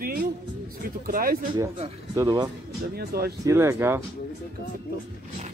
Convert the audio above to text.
Escrito Chrysler. Yeah. Tudo bom? Da linha Dodge. Que legal.